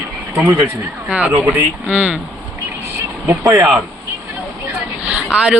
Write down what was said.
తొమ్మిది కలిసింది. అదొకటి. 36. 6.